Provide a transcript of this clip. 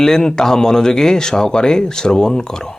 তাহা মনোযোগে সহকারে শ্রবণ করো।